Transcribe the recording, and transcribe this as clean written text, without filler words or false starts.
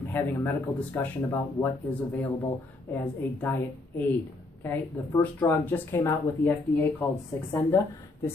Having a medical discussion about what is available as a diet aid. Okay, the first drug just came out with the FDA called Saxenda. This